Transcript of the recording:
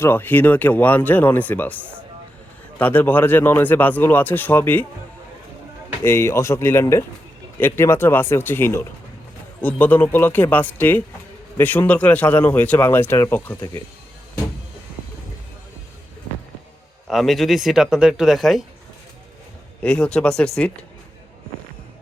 Hino AK 1J non AC bus. তাদের বহরে যে নন এসি বাসগুলো আছে সবই এই অশোক লিল্যান্ডের, একটি মাত্র বাসে হচ্ছে হিনোর। উদ্বোধন উপলক্ষে বাসটি বেশ সুন্দর করে সাজানো হয়েছে বাংলা স্টারের পক্ষ থেকে। আমি যদি সিট আপনাদের একটু দেখাই, এই হচ্ছে বাসের সিট।